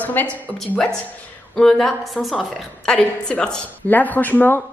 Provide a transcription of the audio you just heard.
Se remettre aux petites boîtes. On en a 500 à faire. Allez, c'est parti. Là, franchement,